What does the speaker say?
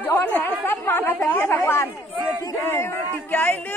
जौन है सब मानत है भगवान।